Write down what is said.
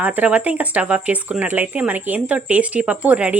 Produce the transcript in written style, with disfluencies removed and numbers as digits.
ఆ తర్వాత ఇంకా స్టవ్ ఆఫ్ చేసుకున్నట్లయితే మనకి ఎంతో టేస్టీ పప్పు రెడీ.